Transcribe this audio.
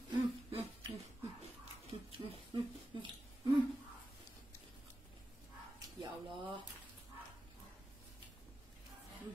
Ya Allah.